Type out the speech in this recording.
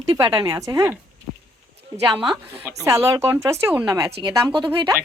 প্যাটার্নে আছে, হ্যাঁ, জামা সালোয়ার কন্ট্রাস্টে, ওড়না ম্যাচিং এ। দাম কত ভাই এটা?